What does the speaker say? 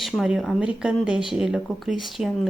మరియు అమెరికన్ దేశీయులకు క్రిస్టియన్లు.